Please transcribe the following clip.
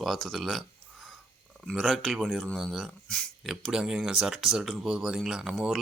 பார்த்ததில்ல. மிராக்கிள் பண்ணியிருந்தாங்க. எப்படி அங்கே இங்கே சரட்டு சரட்டுன்னு போகுது பார்த்தீங்களா? நம்ம ஊரில்.